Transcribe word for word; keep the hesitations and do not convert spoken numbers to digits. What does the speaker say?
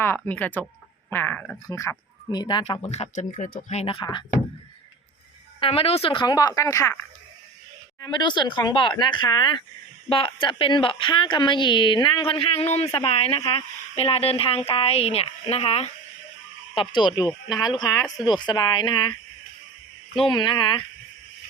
มีกระจกอ่าคนขับ มีด้านฝั่งคนขับจะมีกระจกให้นะคะ อ่ามาดูส่วนของเบาะกันค่ะ อ่ามาดูส่วนของเบาะนะคะ เบาะจะเป็นเบาะผ้ากำมะหยี่นั่งค่อนข้างนุ่มสบายนะคะ เวลาเดินทางไกลเนี่ยนะคะ ตอบโจทย์อยู่นะคะ ลูกค้าสะดวกสบายนะคะ นุ่มนะคะ